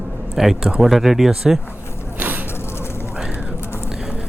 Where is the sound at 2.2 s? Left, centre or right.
Right.